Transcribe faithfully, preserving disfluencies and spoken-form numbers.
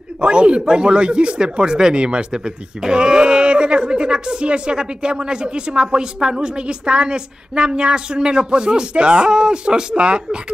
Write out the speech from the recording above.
Ο, Πολύ, πολύ. Ομολογήστε πως δεν είμαστε πετυχημένοι. Ε, δεν έχουμε την αξίωση, αγαπητέ μου, να ζητήσουμε από Ισπανούς μεγιστάνες να μοιάσουν με λοποδίτες. Σωστά, σωστά.